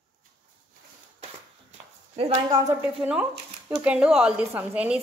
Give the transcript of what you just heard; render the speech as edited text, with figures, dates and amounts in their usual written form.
This one concept if you know, you can do all these sums. Any